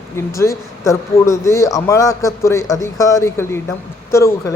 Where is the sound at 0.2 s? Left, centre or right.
Centre.